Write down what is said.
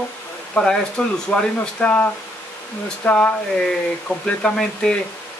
Para esto el usuario no está completamente.